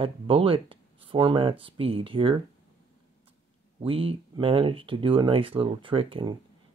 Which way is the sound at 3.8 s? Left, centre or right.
Right.